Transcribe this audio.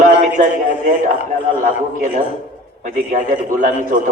गुलामीचं gadget आपल्याला लागू केलं, म्हणजे गॅझेट गुलामीचं होतं.